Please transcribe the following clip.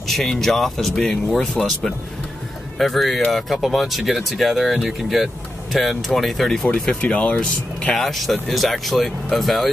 Change off as being worthless, but every couple months you get it together and you can get 10, 20, 30, 40, $50 cash that is actually of value.